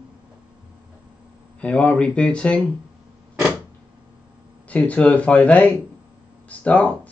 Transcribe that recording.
Here we are rebooting. 22058, start.